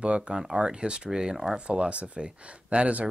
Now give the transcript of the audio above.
Book on art history and art philosophy. That is a